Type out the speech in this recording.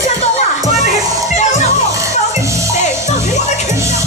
这讲啊！我欲去，别走，别走去，我欲去。